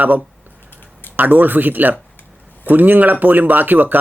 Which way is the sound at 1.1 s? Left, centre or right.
Right.